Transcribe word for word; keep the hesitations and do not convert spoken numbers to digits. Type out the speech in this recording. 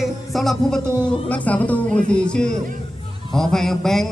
สำหรับผู้ประตูรักษาประตูหมู่สี่ชื่อ ขออภัยครับแบงค์.